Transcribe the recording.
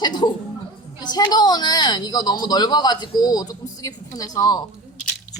섀도우. 섀도우는 이거 너무 넓어가지고 조금 쓰기 불편해서.